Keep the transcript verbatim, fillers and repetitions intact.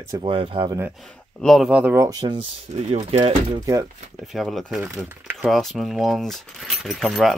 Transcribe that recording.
Way of having it. A lot of other options that you'll get. You'll get, if you have a look at the Craftsman ones, they come rattling.